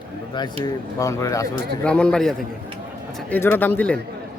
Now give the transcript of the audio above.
আমরা আইছি বাউনবাড়ির আশেপাশ থেকে। ব্রাহ্মণবাড়িয়া থেকে। আচ্ছা, এই জোড়া দাম দিলেন?